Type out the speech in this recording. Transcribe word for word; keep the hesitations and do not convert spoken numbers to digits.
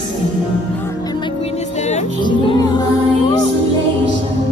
And my queen is there.